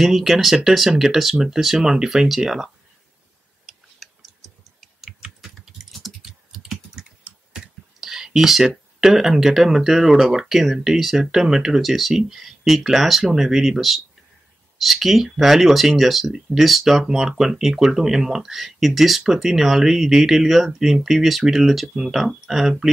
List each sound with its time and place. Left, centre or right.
0.0 s speech: centre
3.6 s tick-tock: centre
5.4 s typing: centre
7.2 s tick: centre
8.0 s speech: centre